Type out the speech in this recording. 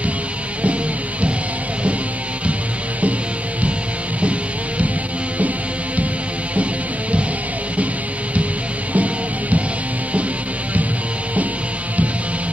(no speech)